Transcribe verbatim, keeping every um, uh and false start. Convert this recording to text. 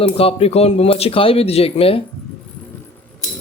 Capricorn bu maçı kaybedecek mi?